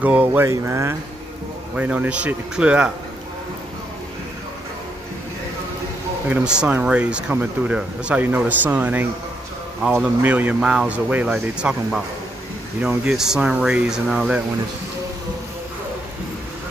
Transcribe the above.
Go away, man. Waiting on this shit to clear out. Look at them sun rays coming through there. That's how you know the sun ain't all a million miles away like they talking about. You don't get sun rays and all that when it's...